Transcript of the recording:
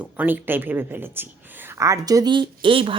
অনেকটাই ভেবে ফেলেছি। আর যদি এই।